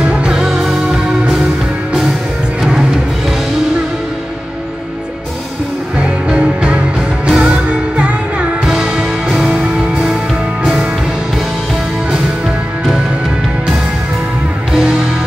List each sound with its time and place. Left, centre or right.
0.1 s music: right
0.4 s music: centre
2.6 s music: centre
5.9 s music: right
9.6 s music: right
14.7 s music: centre